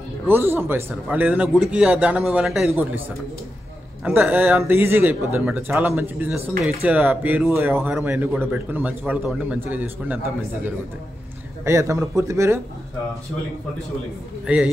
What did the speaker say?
రోజు సంపాదిస్తారు. వాళ్ళు ఏదైనా గుడికి ఆ దానం ఇవ్వాలంటే 5 కోట్లు ఇస్తారు. అంత ఈజీగా అయిపోద్ది అనమాట. చాలా మంచి బిజినెస్. మేము ఇచ్చే ఆ పేరు, వ్యవహారం అవన్నీ కూడా పెట్టుకుని మంచి వాళ్ళతో ఉండి మంచిగా చేసుకోండి, అంతా మంచిగా జరుగుతాయి. అయ్యా, తమరు పూర్తి పేరు? శివలింగం, శివలింగం. అయ్యా.